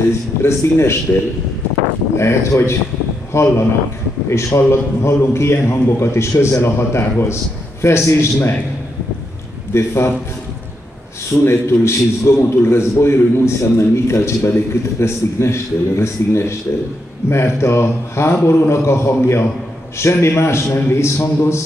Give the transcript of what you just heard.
Răstignește-l. Lehet, hogy hallanak, és hallunk ilyen hangokat is közel a határhoz. Feszítsd meg! De fapt, sunetul și zgomotul războiului nu înseamnă nimic altceva decât răstignește-l, răstignește-l. Mert a háborúnak a hangja semmi más nem visszhangoz,